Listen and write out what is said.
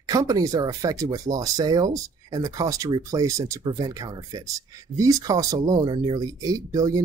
Companies are affected with lost sales and the cost to replace and to prevent counterfeits. These costs alone are nearly $8 billion